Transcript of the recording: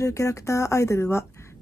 キャラクターアイドルは。